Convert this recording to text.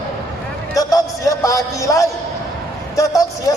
จะต้องเสียป่ากี่ไร่ จะต้องเสีย